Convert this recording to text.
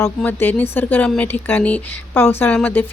मध्ये निसर्गरम्य ठिकाणी पावसाळ्यामध्ये.